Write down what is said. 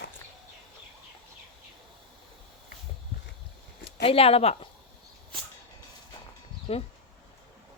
ไปแล้วแล้วบ่ หึ